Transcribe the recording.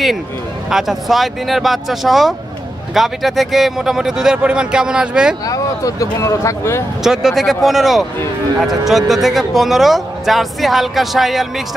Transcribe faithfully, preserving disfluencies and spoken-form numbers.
দিন। আচ্ছা, ছয় দিনের বাচ্চা সহ গাভীটা থেকে মোটামুটি দুধের পরিমাণ কেমন আসবে? চোদ্দ পনেরো থাকবে। চোদ্দ থেকে পনেরো। আচ্ছা, চোদ্দ থেকে পনেরো, জার্সি হালকা শাহিওয়াল মিক্সড।